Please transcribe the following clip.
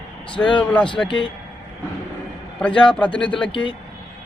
శ్రేయోభిలాషులకి, ప్రజాప్రతినిధులకి,